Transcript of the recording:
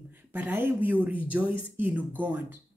But I will rejoice in God.